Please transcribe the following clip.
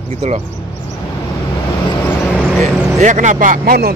Gitu loh. Ya kenapa? Mau.